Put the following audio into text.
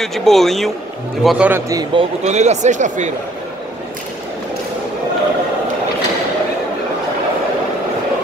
De bolinho em Votorantim. O torneio da sexta-feira.